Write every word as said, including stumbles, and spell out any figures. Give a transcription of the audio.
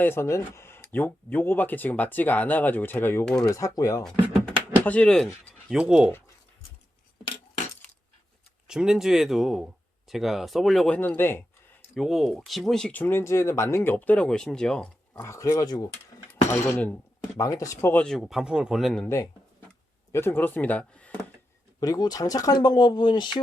에서는 요, 요거밖에 지금 맞지가 않아 가지고 제가 요거를 샀고요. 사실은 요거 줌렌즈에도 제가 써보려고 했는데 요거 기본식 줌렌즈에는 맞는 게 없더라고요, 심지어. 아, 그래가지고 아, 이거는 망했다 싶어가지고 반품을 보냈는데 여튼 그렇습니다. 그리고 장착하는 방법은 쉬워.